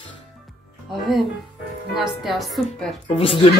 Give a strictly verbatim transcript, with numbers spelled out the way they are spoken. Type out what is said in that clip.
Avem din astea super. O vrut să de.